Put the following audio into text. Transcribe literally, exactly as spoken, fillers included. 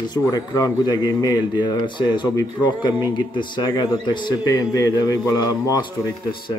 See suur ekraan kuidagi ei meeldi ja see sobib rohkem mingitesse ägedatesse B M W-de võib-olla maasturitesse.